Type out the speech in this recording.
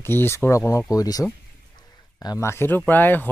কি ইউজ কৰোঁ আপোনালোকক কৈ দিছোঁ। মাখিটো প্ৰায়।